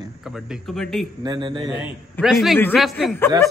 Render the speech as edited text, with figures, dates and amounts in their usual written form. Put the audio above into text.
Kabaddi. Kabaddi. नहीं, नहीं, नहीं। Wrestling, wrestling.